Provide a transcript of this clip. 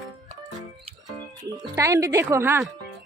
Time भी देखो। हाँ।